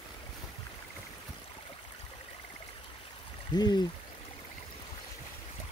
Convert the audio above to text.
Ні.